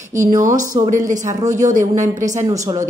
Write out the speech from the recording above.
y no sobre el desarrollo de una empresa en un solo